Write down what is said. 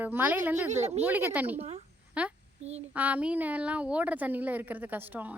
மலையிலேருந்து இது மூலிகை தண்ணி. மீன் எல்லாம் ஓடுற தண்ணியில் இருக்கிறது கஷ்டம்.